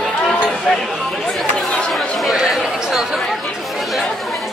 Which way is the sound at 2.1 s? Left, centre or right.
Centre.